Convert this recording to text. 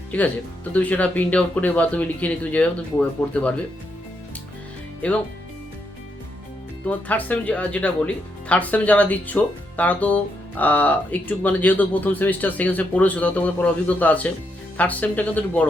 ঠিক আছে? তো তুমি সেটা প্রিন্ট আউট করে বা তুমি লিখে নিয়ে তুমি যেভাবে তুমি পড়তে পারবে। এবং তোমার থার্ড সেম যেটা বলি, থার্ড সেম যারা দিচ্ছ তারা তো একটু মানে যেহেতু প্রথম semester second sem পড়েছো, তারা তোমাদের পড়ার অভিজ্ঞতা আছে। থার্ড সেমটা কিন্তু একটু বড়।